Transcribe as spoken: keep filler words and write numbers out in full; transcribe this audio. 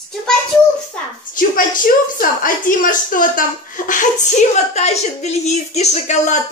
Чупа-чупсов. С чупа-чупсом? А Тима что там? А Тима тащит бельгийский шоколад.